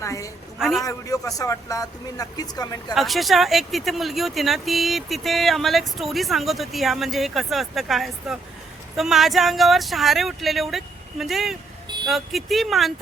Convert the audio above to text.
आहे. तुम्हाला हा व्हिडिओ कसा वाटला, तुम्ही नक्कीच कमेंट करा. अक्षरशः एक तिथे मुलगी होती ना, ती तिथे आम्हाला एक स्टोरी सांगत होती, ह्या म्हणजे हे कसं असतं, काय असतं, तर माझ्या अंगावर शहारे उठलेले एवढे, म्हणजे किती मानतात.